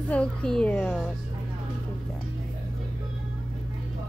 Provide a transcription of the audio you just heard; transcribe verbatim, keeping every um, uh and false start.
So cute. Look at that.